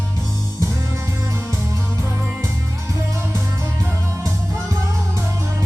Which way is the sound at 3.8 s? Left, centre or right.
Right.